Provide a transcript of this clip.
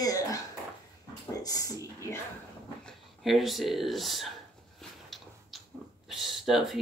Let's see. Here's his stuff.